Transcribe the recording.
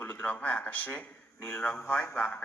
হলুদ রং হয়, আকাশে নীল রং হয় বা।